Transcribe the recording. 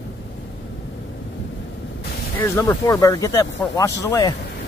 Here's number 4. Better get that before it washes away.